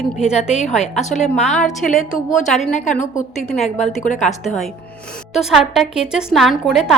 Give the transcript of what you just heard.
ভেজাতেই হয়। আসলে মা আর ছেলে, তবুও জানি না কেন প্রত্যেকদিন এক বালতি করে কাচতে হয়। তো সার্ফটা কেচে স্নান করে।